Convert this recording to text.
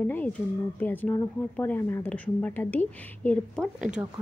না, এই জন্য পেঁয়াজ নরম হওয়ার পরে আমি আদা রসুন বাটা দিই। এরপর যখন